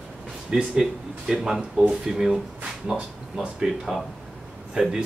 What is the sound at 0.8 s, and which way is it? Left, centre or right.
Speech, centre.